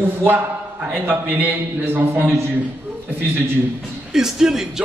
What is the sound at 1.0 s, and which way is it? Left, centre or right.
Speech, right.